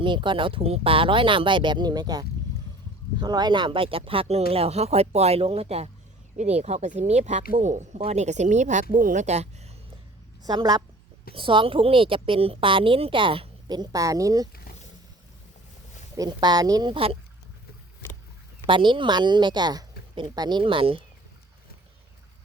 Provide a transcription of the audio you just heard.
นี่ก่อนเอาถุงปลาลอยน้ำไว้แบบนี้ไหมจ้ะ เขาลอยน้ำไว้จักพักหนึ่งแล้วเขาค่อยปล่อยลงนะจ้ะอยู่นี่เขาก็สิมีผักบุ้งบ่อนี่ก็สิมีผักบุ้งนะจ้ะ สำหรับสองถุงนี่จะเป็นปลานิ้นจ้ะเป็นปลานิ้น เป็นปลานิ้นพัน ปลานิ้นมันไหมจ้ะเป็นปลานิ้นมัน